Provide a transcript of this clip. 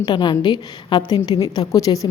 అండి అత్తింటిని తక్కువ చేసి.